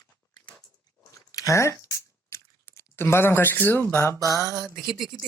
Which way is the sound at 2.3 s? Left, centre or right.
Left.